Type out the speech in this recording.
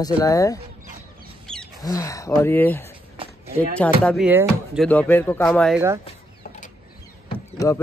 से लाए हैं। और ये एक छाता भी है जो दोपहर को काम आएगा। दोपहर।